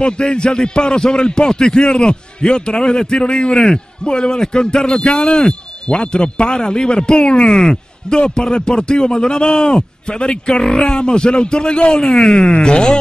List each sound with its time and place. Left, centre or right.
0.0 s a man's voice: left
10.6 s speech: centre
11.0 s a man's voice: left